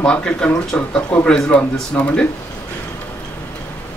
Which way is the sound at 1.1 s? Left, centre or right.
Centre.